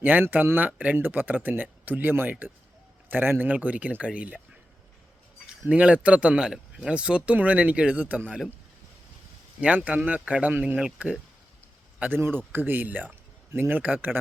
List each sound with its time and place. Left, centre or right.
0.0 s speech: right
5.5 s speech: right
9.6 s speech: right
11.9 s a man's voice: right